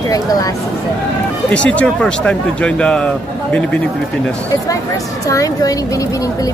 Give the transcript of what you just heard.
During the last season. Is it your first time to join the Binibining Pilipinas? It's my first time joining Binibining.